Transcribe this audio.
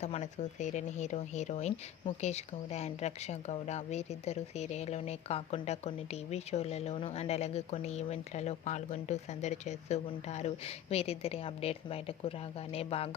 Manasu serial hero heroine Mukesh Gowda and Raksha Gowda. వీరిద్దరూ సీరియల్లోనే కాకుండా కొన్ని టీవీ షోలలోనూ అండ్ అలాగే కొన్ని ఈవెంట్లలో పాల్గొంటూ సందడి చేస్తూ ఉంటారు. వీరిద్దరి అప్డేట్స్ బయటకు రాగానే బాగా.